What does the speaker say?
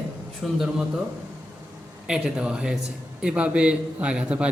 সুন্দর মতো এঁটে দেওয়া হয়েছে। এভাবে লাগাতে পারি।